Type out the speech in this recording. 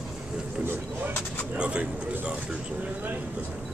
Yeah, but no, nothing with the doctors or anything like that.